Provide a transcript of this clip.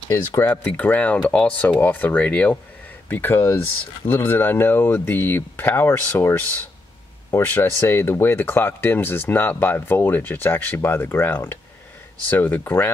Is grab the ground also off the radio, because little did I know the power source, or should I say the way the clock dims, is not by voltage, it's actually by the ground. So the ground